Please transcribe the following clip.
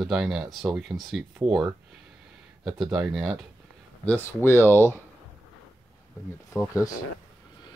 The dinette, so we can seat four at the dinette. This will, if I can get to focus.